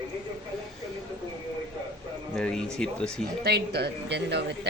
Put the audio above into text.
Very citrusy. Third to, John Lowe.